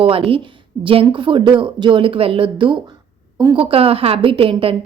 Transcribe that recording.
Junk food జోలికి వెళ్ళొద్దు. ఇంకొక హ్యాబిట్ ఏంటంటే.